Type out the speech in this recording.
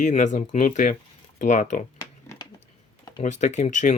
І не замкнути плату. Ось таким чином.